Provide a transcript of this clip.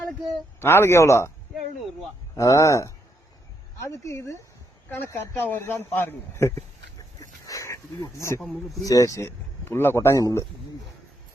நாளுக்கு எவ்வளோ? 700 ரூபா. ஆ. அதுக்கு இது கணக்கு கரெக்டாக வருதான்னு பாருங்க. சரி சரி, ஃபுல்லாக கொட்டாங்க முள்ளு.